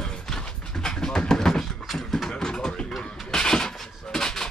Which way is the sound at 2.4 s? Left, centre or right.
Left.